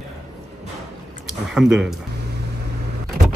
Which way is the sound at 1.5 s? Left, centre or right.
Centre.